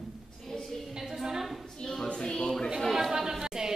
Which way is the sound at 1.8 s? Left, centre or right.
Centre.